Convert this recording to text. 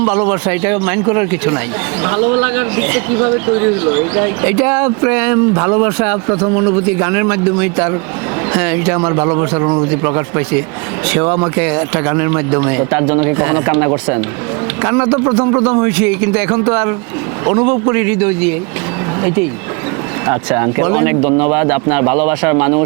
ভালোবাসা, এটা মাইন্ড করার কিছু নাই। ভালো লাগার দিকটা কিভাবে তৈরি হলো এটা? এটা প্রেম ভালোবাসা প্রথম অনুভূতি গানের মাধ্যমেই তার, হ্যাঁ, এটা আমার ভালোবাসার অনুভূতি প্রকাশ পাইছে। সেও আমাকে একটা গানের মাধ্যমে। তো তার জন্য কি কখনো কান্না করছেন? কান্না তো প্রথম প্রথম হয়েছে, কিন্তু এখন তো আর অনুভব করি হৃদয় দিয়ে, এটাই। আচ্ছা আঙ্কেল, বলেন। অনেক ধন্যবাদ। আপনার ভালোবাসার মানুষ।